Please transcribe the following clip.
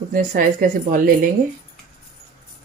उतने साइज के ऐसे बॉल ले लेंगे।